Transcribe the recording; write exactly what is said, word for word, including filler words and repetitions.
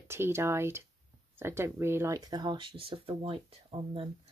Tea dyed. So I don't really like the harshness of the white on them.